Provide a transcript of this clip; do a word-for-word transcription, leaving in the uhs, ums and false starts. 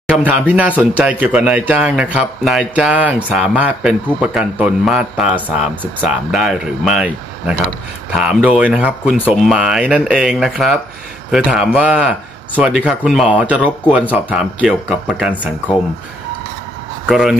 คำถามที่น่าสนใจเกี่ยวกับนายจ้างนะครับ นายจ้างสามารถเป็นผู้ประกันตนมาตรา สามสิบสาม ได้หรือไม่นะครับ ถามโดยนะครับคุณสมหมายนั่นเองนะครับ เธอถามว่าสวัสดีค่ะคุณหมอจะรบกวนสอบถามเกี่ยวกับประกันสังคม กร